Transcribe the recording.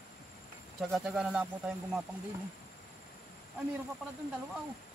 Tiyaga-tiyaga na lang po tayong gumapang din eh. Ay, meron pa pala dun dalawa oh.